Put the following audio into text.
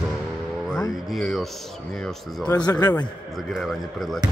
Ovaj, nije još sezona. To je zagrevanje. Zagrevanje pred leto.